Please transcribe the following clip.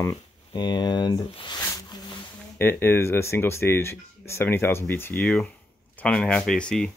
And it is a single stage 70,000 BTU, ton and a half AC.